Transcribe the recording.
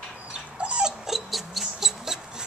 (no speech)